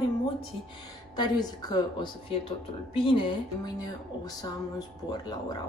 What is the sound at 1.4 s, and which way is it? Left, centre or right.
Speech, centre.